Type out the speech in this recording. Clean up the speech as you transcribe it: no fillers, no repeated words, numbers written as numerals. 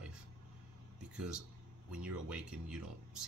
Because when you're awakened, you don't see.